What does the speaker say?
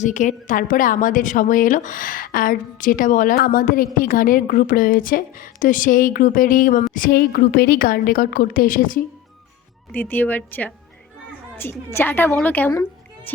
মিউজিকের। তারপরে আমাদের সময় এলো। আর যেটা বলার, আমাদের একটি গানের গ্রুপ রয়েছে, তো সেই গ্রুপেরই গান রেকর্ড করতে এসেছি। দ্বিতীয়বার চা। চাটা বলো কেমন?